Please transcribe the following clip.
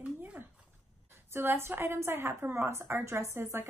And yeah. So the last two items I have from Ross are dresses. Like